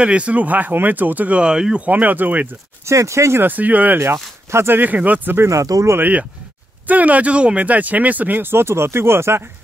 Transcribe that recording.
这里是路牌，我们走这个玉皇庙这个位置。现在天气呢是越来越凉，它这里很多植被呢都落了叶。这个呢就是我们在前面视频所走的对过的山。